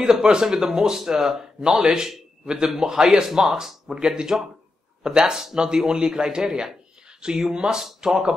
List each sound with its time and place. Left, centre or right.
0.0 s speech: centre